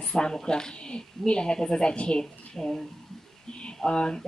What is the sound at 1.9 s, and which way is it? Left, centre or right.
Speech, left.